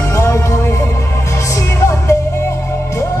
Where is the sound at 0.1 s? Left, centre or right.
Left.